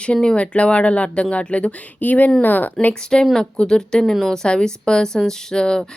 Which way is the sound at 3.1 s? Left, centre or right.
Centre.